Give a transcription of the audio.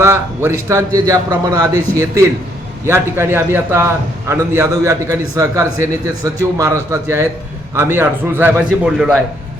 वरिष्ठांचे ज्याप्रमाणे आदेश येतील या ठिकाणी आम्ही आता आनंद यादव या ठिकाणी सहकार सेनेचे सचिव महाराष्ट्राचे आहेत, आम्ही अडसूळ साहेबांशी बोललेलो आहे.